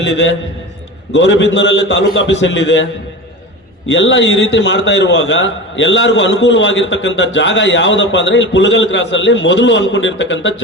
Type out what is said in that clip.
ಎಲ್ಲಿದೆ, ಗೌರಿಬಿದನೂರಲ್ಲಿ ತಾಲೂಕು ಆಫೀಸ್ ಎಲ್ಲಿದೆ, ಎಲ್ಲ ಈ ರೀತಿ ಮಾಡ್ತಾ ಇರುವಾಗ ಎಲ್ಲರಿಗೂ ಅನುಕೂಲವಾಗಿರ್ತಕ್ಕಂಥ ಜಾಗ ಯಾವುದಪ್ಪ ಅಂದ್ರೆ ಇಲ್ಲಿ ಪುಲಗಲ್ ಕ್ರಾಸ್ ಅಲ್ಲಿ ಮೊದಲು ಅನ್ಕೊಂಡಿರ್ತಕ್ಕಂಥ.